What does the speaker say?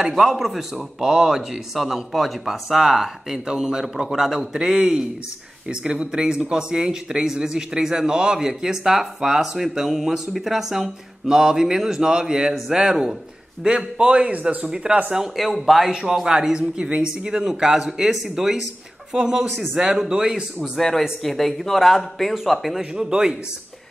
Igual, professor? Pode, só não pode passar. Então, o número procurado é o 3. Escrevo 3 no quociente, 3 vezes 3 é 9. Aqui está, faço então uma subtração. 9 menos 9 é 0. Depois da subtração, eu baixo o algarismo que vem em seguida, no caso, esse 2, formou-se 0, 2, o 0 à esquerda é ignorado, penso apenas no 2.